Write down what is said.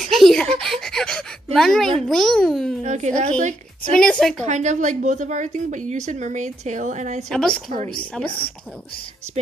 Yeah. Runway wings. Okay, that's like spin in a circle. Kind of like both of our things, but you said mermaid tail and I said I was close. I was close.